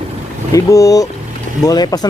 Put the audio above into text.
Ibu, boleh pesan?